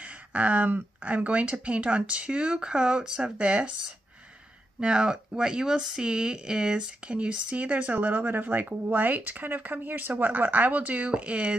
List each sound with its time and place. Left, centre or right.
0.0 s speech: right
4.7 s speech: centre